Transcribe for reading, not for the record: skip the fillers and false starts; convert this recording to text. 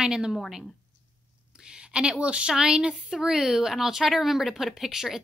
In the morning. And it will shine through, and I'll try to remember to put a picture at